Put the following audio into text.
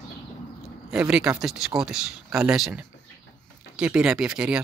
Βρήκα αυτές τις κότες, καλές είναι. Και πήρα επί ευκαιρία.